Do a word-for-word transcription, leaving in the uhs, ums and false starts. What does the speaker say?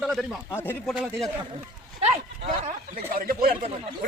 தெரியுமா? ஆ, தெரி போட்டாலும் தெரியாது. இல்ல, அவர் எங்க போய் அடிப்பாரு.